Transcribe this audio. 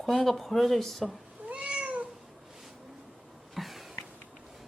고양이가 버려져 있어.